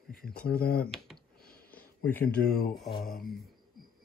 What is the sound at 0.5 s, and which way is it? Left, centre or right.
Speech, left.